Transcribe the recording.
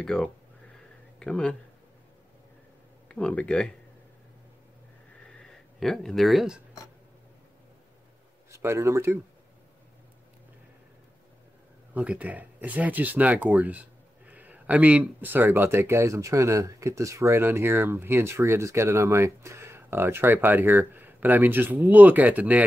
Go. Come on. Come on, big guy. Yeah, and there he is. Spider number 2. Look at that. Is that just not gorgeous? I mean, sorry about that, guys. I'm trying to get this right on here. I'm hands-free. I just got it on my tripod here. But I mean, just look at the